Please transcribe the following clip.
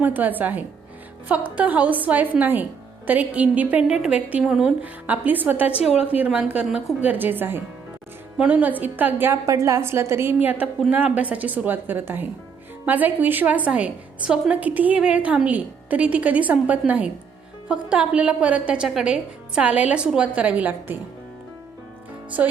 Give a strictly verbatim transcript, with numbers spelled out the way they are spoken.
महत्त्वाचं आहे. फक्त हाऊसवाईफ नाही, तर एक इंडिपेंडेंट व्यक्ती म्हणून आपली स्वतःची ओळख निर्माण करणं खूप गरजेचं आहे. म्हणूनच इतका गॅप पडला असला तरी मी आता पुन्हा अभ्यासाची सुरुवात करत आहे. माझा एक विश्वास आहे, स्वप्न कितीही वेळ थांबली तरी ती कधी संपत नाहीत. फक्त आपल्याला परत त्याच्याकडे चालायला सुरुवात करावी लागते. सो.